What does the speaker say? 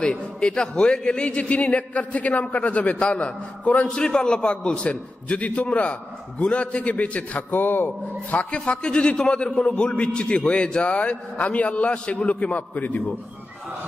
এটা হয়ে গেলেই যে তিনি নেককার থেকে নাম কাটা যাবে তা না। কোরআন শরীফ আল্লাহ পাক বলছেন, যদি তোমরা গুনাহ থেকে বেঁচে থাকো, ফাঁকে ফাঁকে যদি তোমাদের কোনো ভুল বিচ্যুতি হয়ে যায়, আমি আল্লাহ সেগুলোকে মাফ করে দিব।